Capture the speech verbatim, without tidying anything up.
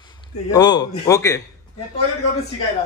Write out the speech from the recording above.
ओ okay. यहाँ toilet गर्नु सिकाइरहेको।